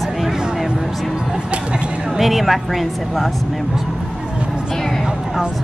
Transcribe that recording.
Family members, and many of my friends have lost members.